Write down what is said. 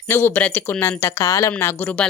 నువ్వు బ్రతికున్నంత కాలం నా గురుబలం.